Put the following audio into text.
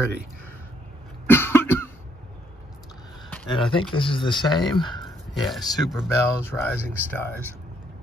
Pretty. And I think this is the same. Yeah, Superbells, Rising Stars.